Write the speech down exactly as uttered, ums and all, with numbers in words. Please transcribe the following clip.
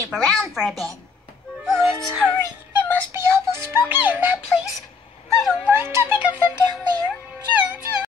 Around for a bit. Let's hurry. It must be awful spooky in that place. I don't like to think of them down there. Choo-choo.